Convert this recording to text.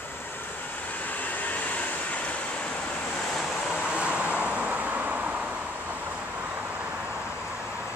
(no speech)